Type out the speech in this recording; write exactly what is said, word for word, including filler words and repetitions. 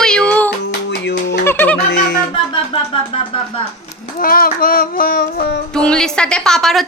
You. To you, Tungli. বাহ বাহ বাহ বাহ। টুংলির সাথে পাপার।